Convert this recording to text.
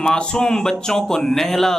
मासूम बच्चों को नहला।